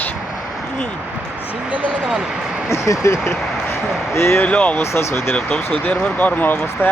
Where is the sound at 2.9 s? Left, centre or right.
Left.